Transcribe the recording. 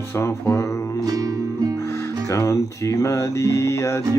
Sang-froid. Quand tu m'as dit adieu.